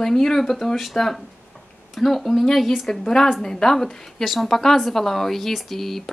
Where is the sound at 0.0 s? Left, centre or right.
Centre.